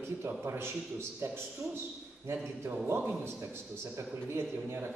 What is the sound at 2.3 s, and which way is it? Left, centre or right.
A man's voice, right.